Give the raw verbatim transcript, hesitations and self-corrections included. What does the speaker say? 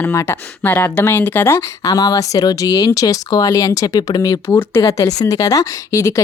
అనమాట. మరి అర్థమైంది కదా అమావాస్య రోజు ఏం చేసుకోవాలి అని చెప్పి ఇప్పుడు మీరు పూర్తిగా తెలిసింది కదా. ఇది.